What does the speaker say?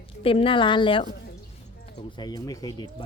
เต็มหน้าร้านแล้ว สงสัยยังไม่เคยเด็ดใบ